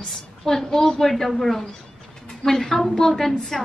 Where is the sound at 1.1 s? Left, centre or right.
Centre.